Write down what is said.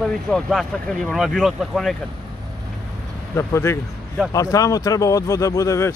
Od jastaka ili ono je bilo tako nekad. Da podigne. Ali tamo treba odvod da bude veći.